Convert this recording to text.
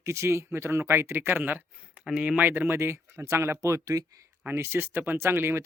नक्कीची मित्रांनो काहीतरी करणार आणि मैदानमध्ये पण चांगला पळतोय आणि शिस्त पण चांगली आहे.